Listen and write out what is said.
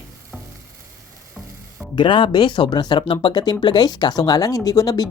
Grabe, sobrang sarap ng pagkatimpla guys, kaso nga lang hindi ko na